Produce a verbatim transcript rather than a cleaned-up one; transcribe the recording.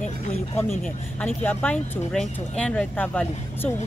When you come in here. And if you are buying to rent, to earn rental value. So.